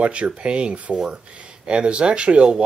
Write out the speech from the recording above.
What you're paying for. And there's actually a